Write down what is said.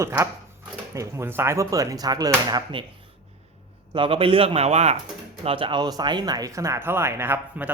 สุดครับ นี่หมุนซ้ายเพื่อเปิดลิ้นชักเลยนะครับนี่ เราก็ไปเลือกมาว่าเราจะเอาไซส์ไหนขนาดเท่าไหร่นะครับมันจะ